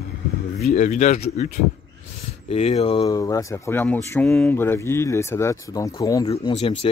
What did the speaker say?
Village de huttes. Et voilà, c'est la première motion de la ville et ça date dans le courant du XIe siècle.